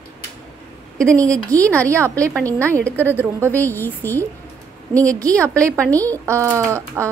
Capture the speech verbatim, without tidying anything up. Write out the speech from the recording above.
இது நீங்கள் கீ நிறையா அப்ளை பண்ணிங்கன்னா எடுக்கிறது ரொம்பவே ஈஸி. நீங்கள் கீ அப்ளை பண்ணி.